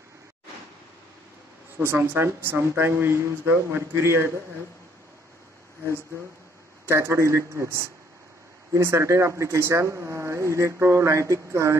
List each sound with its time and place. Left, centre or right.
1.8 s speech: right
6.9 s speech: right